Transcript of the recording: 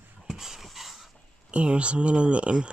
Here's a bit of the